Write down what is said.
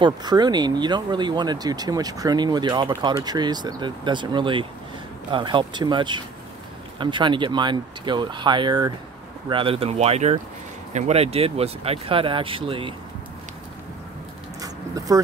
For pruning, you don't really want to do too much pruning with your avocado trees. That doesn't really help too much. I'm trying to get mine to go higher rather than wider. And what I did was I cut actually the first